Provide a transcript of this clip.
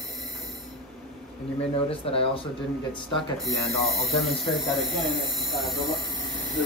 And you may notice that I also didn't get stuck at the end. I'll demonstrate that again. The